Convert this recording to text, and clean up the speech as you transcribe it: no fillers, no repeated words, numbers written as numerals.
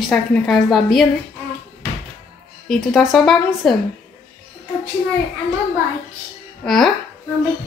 Gente tá aqui na casa da Bia, né? É. E tu tá só bagunçando. Eu tô tirando a mamãe. Hã? Mamãe.